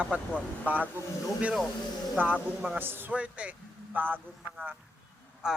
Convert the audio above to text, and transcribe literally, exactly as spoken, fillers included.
Dapat po, bagong numero, bagong mga swerte, bagong mga.